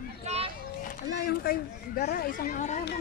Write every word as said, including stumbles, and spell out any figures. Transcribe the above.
Ala, yung kay Gara, isang araw lang.